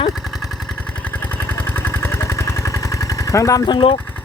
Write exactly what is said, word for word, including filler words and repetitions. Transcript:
ทั้งดำทั้งลก